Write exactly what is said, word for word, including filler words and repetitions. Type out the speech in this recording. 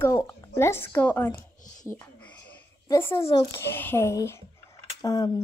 Go, let's go on here. This is okay. Um.